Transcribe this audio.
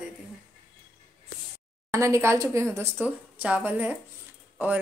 देती हूँ। खाना निकाल चुके हूँ दोस्तों, चावल है और।